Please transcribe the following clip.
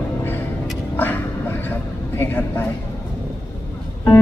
อ่ะมาครับเพลงถัดไป